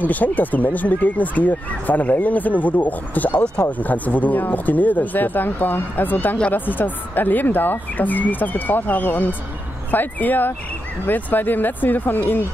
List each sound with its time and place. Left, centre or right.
0.0 s speech: left